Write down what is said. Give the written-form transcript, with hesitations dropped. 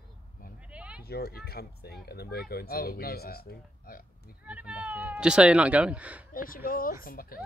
Because you're at your camp thing, and then we're going to Louise's thing. We come back here. Just say you're not going. There she goes. We come back at